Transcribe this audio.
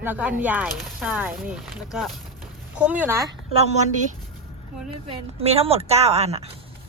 แล้วก็อันใหญ่ ใช่ นี่ แล้วก็คุ้มอยู่นะ ลองม้วนดิ ม้วนไม่เป็น มีทั้งหมด 9 อันอะ